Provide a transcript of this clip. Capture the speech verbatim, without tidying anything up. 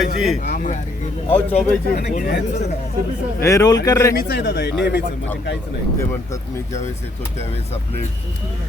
जी, अहो चौबेजी. ए, रोल कर रे. नेहमीच आहे दादा, हे नेहमीच, म्हणजे काहीच नाही. ते म्हणतात, मी ज्यावेळेस येतो त्यावेळेस आपले.